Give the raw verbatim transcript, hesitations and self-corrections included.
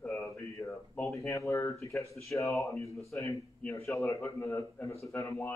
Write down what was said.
uh, the uh, multi-handler to catch the shell. I'm using the same you know shell that I put in the M S F N M line.